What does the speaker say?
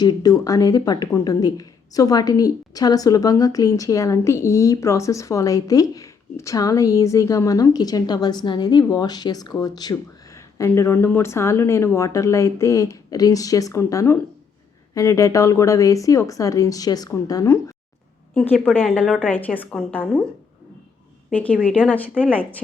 జిడ్డు అనేది పట్టుకుంటుంది. సో వాటిని చాలా సులభంగా క్లీన్ చేయాలంటే ఈ ప్రాసెస్ ఫాలో అయితే చాలా ఈజీగా మనం కిచెన్ టవల్స్ అనేది వాష్ చేసుకోవచ్చు. అండ్ 2-3 సార్లు నేను వాటర్లో అయితే రిన్స్ చేసుకుంటాను. అండ్ డెటాల్ కూడా వేసి ఒకసారి రిన్స్ చేసుకుంటాను. ఇంక ఇప్పుడు ఎండలో డ్రై చేసుకుంటాను. మీకు ఈ వీడియో నచ్చితే లైక్.